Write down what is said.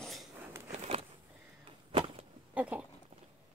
Okay.